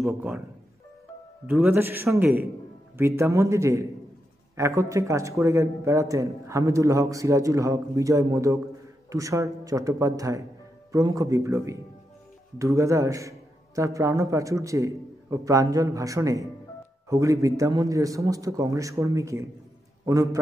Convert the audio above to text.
যুবকগণ। দুর্গাদাসের সঙ্গে বিদ্যামন্দিরের একত্রে কাজ করে বেড়াতেন হামিদুল হক, সিরাজুল হক, বিজয় মোদক, তুষার চট্টোপাধ্যায় প্রমুখ বিপ্লবী। দুর্গাদাস তার প্রাণপ্রাচুর্যে ও প্রাঞ্জল ভাষণে হুগলি বিদ্যামন্দিরের সমস্ত কংগ্রেস কর্মীকে।